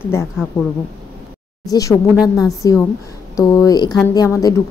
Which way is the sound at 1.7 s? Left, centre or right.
Centre.